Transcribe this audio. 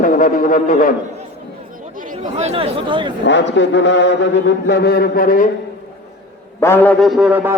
সাংবাদিক বন্ধুগণ, আজকে জুলাই আগস্ট বিপ্লবের পরে বাংলাদেশের।